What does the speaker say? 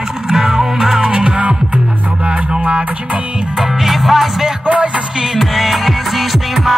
Não, não, não, a saudade não larga de mim e faz ver coisas que nem existem mais.